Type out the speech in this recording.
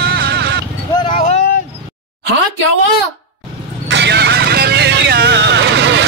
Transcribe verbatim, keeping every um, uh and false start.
हाँ क्या हुआ?